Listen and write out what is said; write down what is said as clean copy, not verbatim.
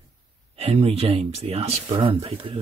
Henry James, the Aspern paper.